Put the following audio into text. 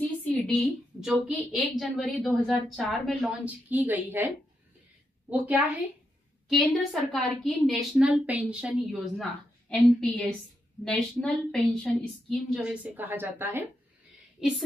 NCCD जो कि 1 जनवरी 2004 में लॉन्च की गई है, वो क्या है? केंद्र सरकार की नेशनल पेंशन योजना NPS, national pension scheme जो है इसे कहा जाता है।